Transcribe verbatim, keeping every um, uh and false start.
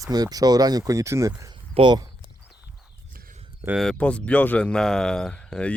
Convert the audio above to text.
Przy oraniu koniczyny po, po zbiorze na